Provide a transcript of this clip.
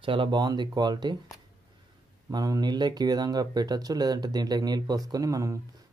చాలా బాగుంది క్వాలిటీ. మనం నీళ్ళకి ఈ విధంగా పెట్టచ్చు, లేదంటే దీంట్లోకి నీళ్ళు పోసుకొని మనం.